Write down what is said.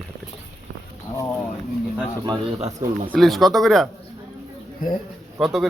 ইলিশ কত করে? কত করে?